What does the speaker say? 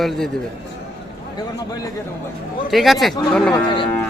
দিয়ে দিবেন। ঠিক আছে, ধন্যবাদ।